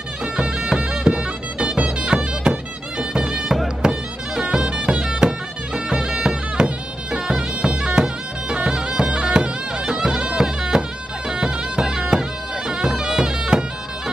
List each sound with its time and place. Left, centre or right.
0.2 s music: right
8.5 s bagpipes: right